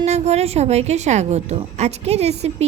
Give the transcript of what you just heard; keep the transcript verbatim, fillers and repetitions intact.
রান্নাঘরে সবাইকে স্বাগত। আজকের রেসিপি।